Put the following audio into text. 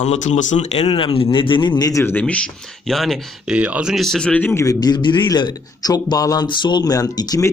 Anlatılmasının en önemli nedeni nedir demiş. Yani az önce size söylediğim gibi birbiriyle çok bağlantısı olmayan iki